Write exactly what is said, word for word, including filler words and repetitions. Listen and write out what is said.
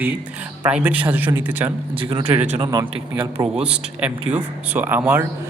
Private suggestion নিতে চান যে কোনো ট্রেডের জন্য, non technical, provost, এমটিউফ, so আমার।